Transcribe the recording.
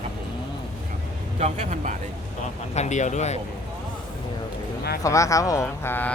ครับผมครับจองแค่1,000 บาทเอง พันเดียวด้วย ขอบคุณมากครับผมครับ